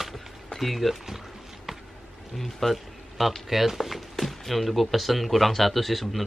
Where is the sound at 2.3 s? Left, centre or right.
Centre.